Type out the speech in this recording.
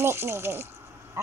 Nickname.